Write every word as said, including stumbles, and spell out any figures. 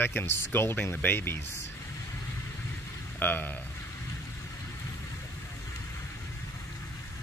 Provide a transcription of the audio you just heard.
Second, scolding the babies. Uh,